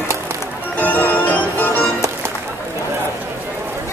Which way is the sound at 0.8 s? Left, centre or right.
Left.